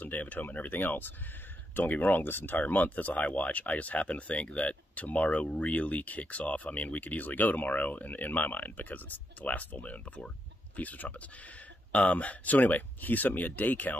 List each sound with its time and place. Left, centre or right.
0.0 s speech: left